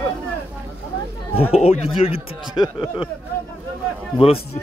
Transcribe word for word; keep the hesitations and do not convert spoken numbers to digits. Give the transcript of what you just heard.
O gidiyor gittikçe. Burası.